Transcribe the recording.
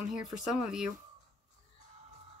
Here for some of you.